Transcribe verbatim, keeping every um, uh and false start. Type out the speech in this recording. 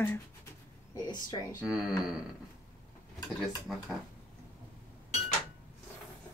It is strange. Mm. I just, okay.